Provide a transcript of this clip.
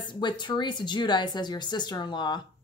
With Teresa Giudice as your sister-in-law.